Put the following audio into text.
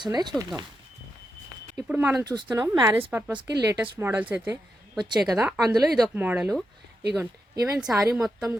ఉన్నాయి, చూద్దాం. ఇప్పుడు మనం చూస్తున్నాం మ్యారేజ్ పర్పస్కి లేటెస్ట్ మోడల్స్ అయితే వచ్చాయి కదా, అందులో ఇది ఒక మోడలు. ఇగోండి, ఈవెన్ శారీ మొత్తం.